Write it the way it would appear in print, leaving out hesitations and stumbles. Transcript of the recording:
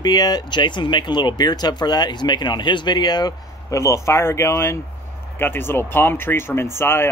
Be at. Jason's making a little beer tub for that. He's making it on his video. We have a little fire going. Got these little palm trees from inside.